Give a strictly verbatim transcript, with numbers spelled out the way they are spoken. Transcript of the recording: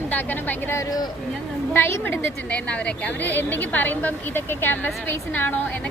ഉണ്ടാക്കാനും ഭയങ്കര ഒരു ടൈം എടുത്തിട്ടുണ്ടായിരുന്നു അവരൊക്കെ. അവർ എന്തെങ്കിലും പറയുമ്പം ഇതൊക്കെ ക്യാമ്പസ് സ്പേസിനാണോ എന്നൊക്കെ.